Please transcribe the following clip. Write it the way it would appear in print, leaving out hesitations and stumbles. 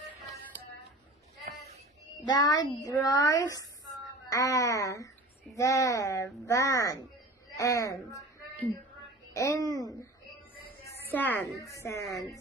Dad drives the van and in sand.